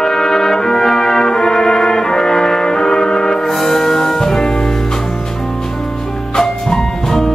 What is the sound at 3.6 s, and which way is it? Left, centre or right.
Music, centre.